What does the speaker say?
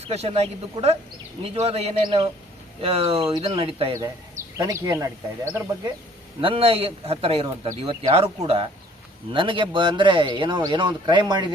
Discussion ಆಗಿದ್ದು ಕೂಡ ನಿಜವಾದ ಏನೇನು ಇದನ್ನು ನಡೀತಾ ಇದೆ, ತನಿಖೆ ಏನು ನಡೀತಾ ಇದೆ, ಅದರ ಬಗ್ಗೆ ನನ್ನ ಹತ್ತಿರ ಇರುವಂಥದ್ದು. ಇವತ್ತು ಯಾರು ಕೂಡ ನನಗೆ ಅಂದರೆ ಏನೋ ಏನೋ ಒಂದು ಕ್ರೈಮ್ ಮಾಡಿದೆ.